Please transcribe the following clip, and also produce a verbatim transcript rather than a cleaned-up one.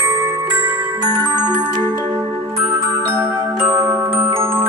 (no speech)